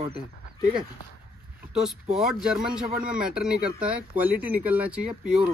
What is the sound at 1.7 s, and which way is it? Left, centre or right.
Speech, centre.